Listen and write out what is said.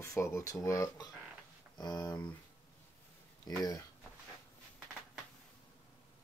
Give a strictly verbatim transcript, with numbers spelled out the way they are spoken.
Before I go to work. Um, yeah.